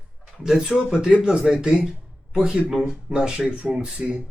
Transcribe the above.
Для цього потрібно знайти похідну нашої функції.